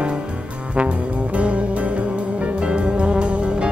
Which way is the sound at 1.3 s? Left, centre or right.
Right.